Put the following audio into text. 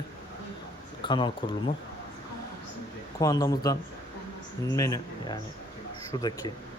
Kanal kurulumu. Kumandamızdan menü, yani şuradaki.